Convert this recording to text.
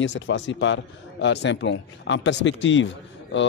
Cette fois-ci par Simplon. En perspective,